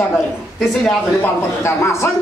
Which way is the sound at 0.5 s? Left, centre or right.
Centre.